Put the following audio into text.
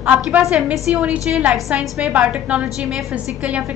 आपके पास MSc होनी चाहिए लाइफ साइंस में, बायोटेक्नोलॉजी में, फिजिकल या फिर।